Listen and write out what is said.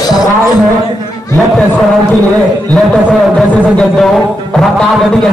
आए हैं left scorer के लिए, लेफ्ट स्कोरर जैसे से गेंद दो रफ्तार गति के।